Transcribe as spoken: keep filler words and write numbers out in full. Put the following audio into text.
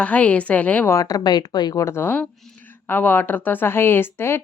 సహా వేసేయాలి, వాటర్ బయట పోయకూడదు. ఆ వాటర్తో సహా వేస్తే.